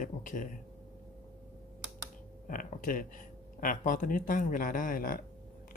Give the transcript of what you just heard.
โอเค โอเค พอตอนนี้ตั้งเวลาได้แล้ว